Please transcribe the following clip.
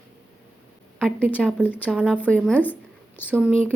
అట్టి చేపలు చాలా ఫేమస్. సో మీకు.